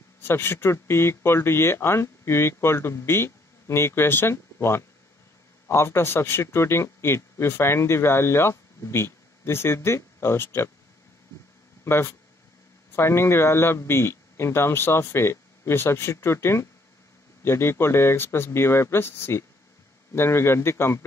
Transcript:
Substitute P equal to A and U equal to B in equation 1. After substituting it, we find the value of B. This is the third step. By finding the value of B in terms of A, we substitute in Z equal to AX plus BY plus C. Then we get the complete.